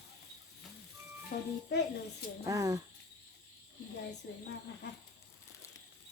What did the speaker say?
พอดีเป๊ะเลยสวยมาก คุณยายสวยมากนะคะ